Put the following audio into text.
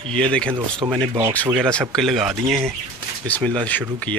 ये देखें दोस्तों, मैंने बॉक्स वगैरह सबके लगा दिए हैं। बिस्मिल्लाह शुरू किया।